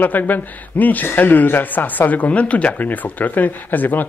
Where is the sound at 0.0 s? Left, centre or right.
Left.